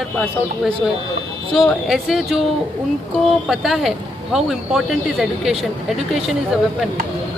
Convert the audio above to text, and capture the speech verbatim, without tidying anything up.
Pass out हुए सो है। सो ऐसे जो उनको पता है how important is education, education is a weapon.